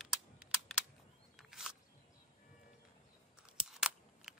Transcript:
(no speech)